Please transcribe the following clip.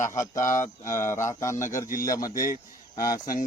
राहता नगर जिल्ह्यामध्ये.